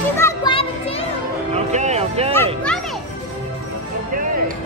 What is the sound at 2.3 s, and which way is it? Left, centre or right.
Music, centre.